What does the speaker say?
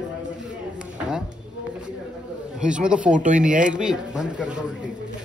हैं? इसमें तो फोटो ही नहीं है एक भी। बंद कर दो उल्टी।